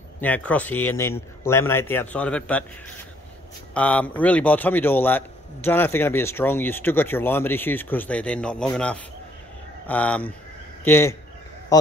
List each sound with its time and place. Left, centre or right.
0.2 s a man's voice: centre
3.7 s a man's voice: centre
11.7 s a sound: centre